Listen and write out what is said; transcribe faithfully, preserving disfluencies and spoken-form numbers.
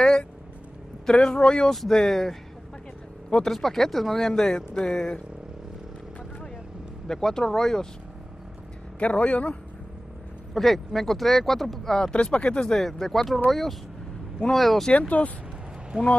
Tres rollos de... Tres paquetes. O tres paquetes más bien de... De, Cuatro rollos. De cuatro rollos. Qué rollo, ¿no? Ok, me encontré cuatro, uh, tres paquetes de, de cuatro rollos. Uno de doscientos, uno